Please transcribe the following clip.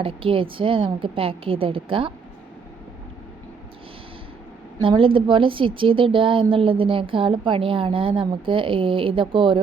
മടക്കി വെച്ച് നമുക്ക് പാക്ക് ചെയ്തെടുക്കാം. നമ്മളിതുപോലെ സ്റ്റിച്ച് ചെയ്തിടുക എന്നുള്ളതിനേക്കാൾ പണിയാണ് നമുക്ക് ഇതൊക്കെ ഓരോ.